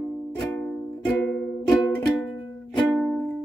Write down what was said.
(no speech)